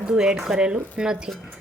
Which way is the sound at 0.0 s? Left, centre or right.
Centre.